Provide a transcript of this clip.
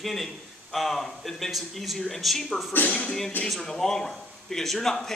Beginning, it makes it easier and cheaper for you, the end user, in the long run, because you're not paying.